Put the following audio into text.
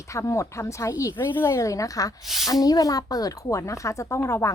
ทำหมดทำใช้อีกเรื่อย ๆ เลยนะคะ อันนี้เวลาเปิดขวดนะคะ จะต้องระวัง